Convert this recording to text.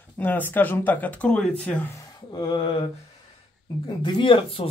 Скажем так, откроете дверцу.